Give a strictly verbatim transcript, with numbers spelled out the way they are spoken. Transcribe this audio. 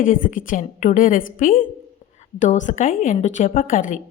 Jessie kitchen. Today recipe దోసకాయ ఎండు చేప కర్రీ.